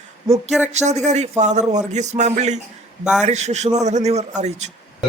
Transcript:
മുഖ്യ രക്ഷാധികാരി ഫാദർ വർഗീസ് മാമ്പിള്ളി, ബാരിഷ് വിശ്വനാഥൻ എന്നിവർ അറിയിച്ചു.